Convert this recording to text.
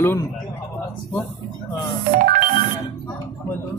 Balloon. Oh. Balloon.